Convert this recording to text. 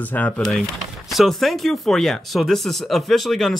Is happening. So thank you for, yeah, so this is officially going to